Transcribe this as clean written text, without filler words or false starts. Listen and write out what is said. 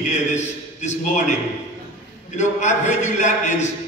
Here this morning. You know, I've heard you Latvians.